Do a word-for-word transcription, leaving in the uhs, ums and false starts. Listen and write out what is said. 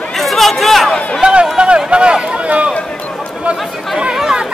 Dismount! 올라가요, 올라가요, 올라가요.